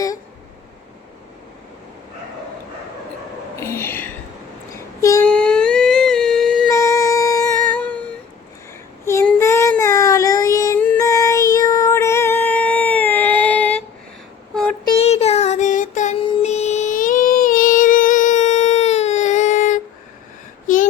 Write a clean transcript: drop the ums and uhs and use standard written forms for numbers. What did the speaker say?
என்ன இந்த நாளும் என்னையோடு ஒட்டிடாது தண்ணீர்.